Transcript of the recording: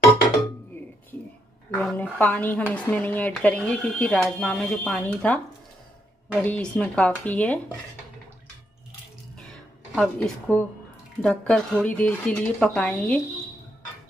देखिए, ये हमने पानी हम इसमें नहीं ऐड करेंगे क्योंकि राजमा में जो पानी था वही इसमें काफ़ी है। अब इसको ढककर थोड़ी देर के लिए पकाएंगे।